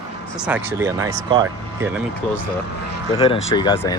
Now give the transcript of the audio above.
This is actually a nice car. Here, let me close the hood and show you guys the